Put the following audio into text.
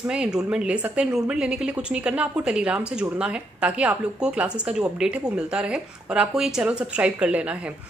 में एनरोलमेंट ले सकते हैं। एनरोलमेंट लेने के लिए कुछ नहीं करना, आपको टेलीग्राम से जुड़ना है ताकि आप लोग को क्लासेस का जो अपडेट है वो मिलता रहे और आपको ये चैनल सब्सक्राइब कर लेना है।